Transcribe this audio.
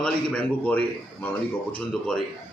বাঙালিকে ব্যঙ্গ করে, বাঙালিকে অপছন্দ করে।